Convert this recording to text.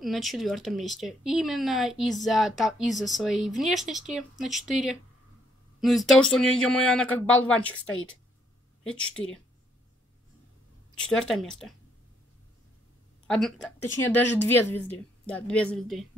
На четвертом месте. Именно из-за своей внешности на 4. Ну, из-за того, что у нее, ё-моё, она как болванчик стоит. Это 4. Четвертое место. Точнее, даже две звезды. Да, две звезды.